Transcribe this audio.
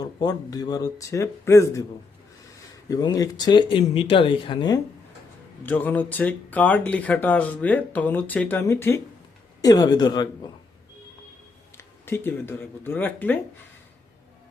পর দুইবার হচ্ছে প্রেস দিব এবং হচ্ছে এই মিটার এখানে যখন হচ্ছে কার্ড লেখাটা আসবে তখন হচ্ছে এটা আমি ঠিক এভাবে ধরে রাখবো, ঠিক এভাবে ধরে রাখবো। ধরে রাখলে।